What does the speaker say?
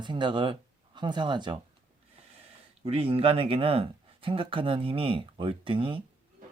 생각을 항상 하죠. 우리 인간에게는 생각하는 힘이 월등히.